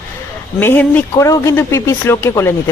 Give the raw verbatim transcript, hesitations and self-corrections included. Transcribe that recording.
মেহেন্দি করেও কিন্তু পিপি শ্লোককে কোলে নিতে।